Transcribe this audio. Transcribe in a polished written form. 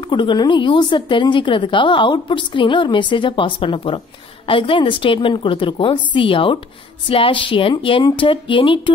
கொடுக்கணும்னு யூசர் தெரிஞ்சுக்கிறதுக்காக அவுட்புட் ஸ்கிரீன்ல ஒரு மெசேஜை பாஸ் பண்ண போறோம். அதுக்கு தான் இந்த ஸ்டேட்மெண்ட் கொடுத்துருக்கோம். Cout /n enter any two.